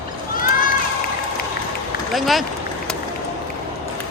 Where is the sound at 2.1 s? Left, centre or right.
Centre.